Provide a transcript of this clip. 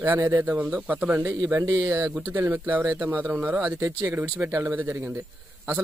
Van ఏదైతే ఉందో కొత్త బండి, ఈ బండి గుర్తు తెలియని వ్యక్తులు ఎవరైతే మాత్రం ఉన్నారో అది తెచ్చి ఇక్కడ విడిచిపెట్టి వెళ్ళడం అయితే జరిగింది. అసలు.